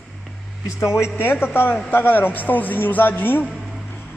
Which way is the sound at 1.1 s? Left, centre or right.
Left.